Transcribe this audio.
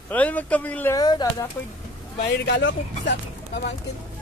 Ay, magkabiler. Dada ko may regalo ako sa pamangkin.